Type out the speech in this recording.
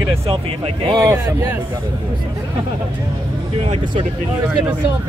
Get a selfie if I can. Oh, come on, we gotta do it. I'm doing like a sort of video. Let's get a selfie.